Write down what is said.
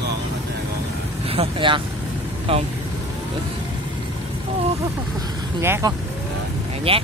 Dạ. Không. Nhát quá. Nhát.